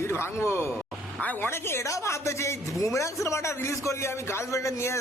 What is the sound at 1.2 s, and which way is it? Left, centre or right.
Speech, left.